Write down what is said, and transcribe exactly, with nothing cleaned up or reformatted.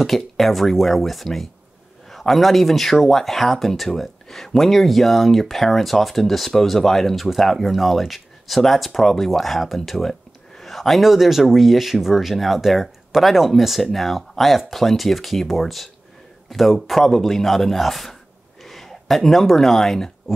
Took it everywhere with me. I'm not even sure what happened to it. When you're young, your parents often dispose of items without your knowledge, so that's probably what happened to it. I know there's a reissue version out there, but I don't miss it now. I have plenty of keyboards, though probably not enough. At number nine,